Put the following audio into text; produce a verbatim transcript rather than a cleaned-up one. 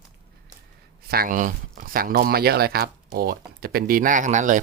สั่งสั่งนมมาเยอะเลยครับ โอ้จะเป็นดีน่าทั้งนั้นเลย